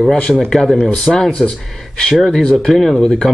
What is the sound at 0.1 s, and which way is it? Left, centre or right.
Speech, centre.